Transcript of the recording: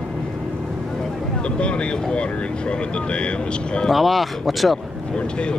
The body of water in front of the dam is called Mama, what's up? Or tail.